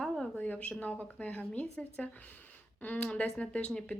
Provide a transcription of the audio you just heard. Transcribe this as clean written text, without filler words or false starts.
Але є вже нова книга місяця. Десь на тижні під.